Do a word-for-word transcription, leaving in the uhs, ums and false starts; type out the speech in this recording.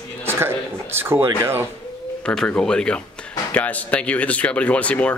It's, kind of, it's a cool way to go. Pretty, pretty cool way to go. Guys, thank you. Hit the subscribe button if you want to see more.